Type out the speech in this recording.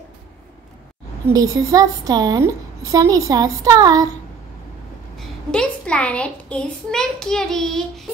This is our sun, sun is our star. This planet is Mercury.